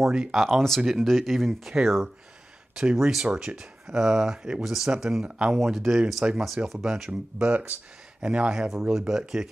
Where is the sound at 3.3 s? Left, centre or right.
Centre.